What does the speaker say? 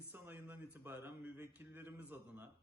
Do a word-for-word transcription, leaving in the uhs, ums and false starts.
Nisan ayından itibaren müvekkillerimiz adına.